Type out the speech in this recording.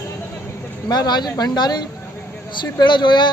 मैं राजीव भंडारी, श्री बेड़ा जोया।